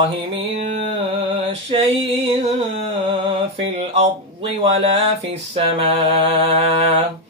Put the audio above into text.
من شيء في الأرض ولا في السماء.